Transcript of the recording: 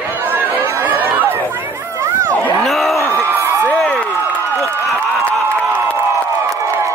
Nice save! Wow!